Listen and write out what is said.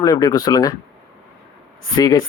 எப்படி இருக்கும் சொல்லுங்கள்? CH.